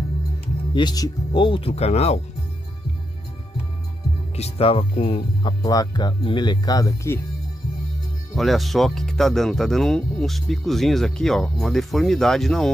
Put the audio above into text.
Este outro canal que estava com a placa melecada aqui, olha só o que que tá dando. Tá dando uns picozinhos aqui, ó, uma deformidade na